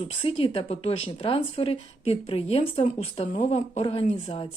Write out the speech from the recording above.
Субсидії та поточні трансфери підприємствам, установам, організаціям.